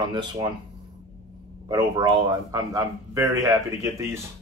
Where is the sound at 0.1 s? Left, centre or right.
Centre.